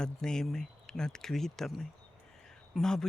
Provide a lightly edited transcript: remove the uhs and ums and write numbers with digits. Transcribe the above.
Над ними, над квітами. Мабуть,